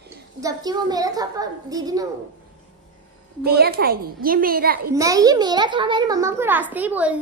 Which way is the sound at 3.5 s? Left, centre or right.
Right.